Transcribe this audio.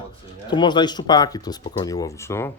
Tu można i szczupaki tu spokojnie łowić, no.